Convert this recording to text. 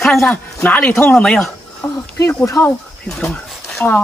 看看哪里痛了没有？哦，屁股痛。屁股痛了。哦。